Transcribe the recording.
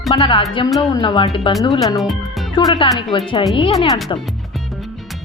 మన రాజ్యంలో ఉన్న వాటి బంధువులను చూడటానికి వచ్చాయి అని అర్థం.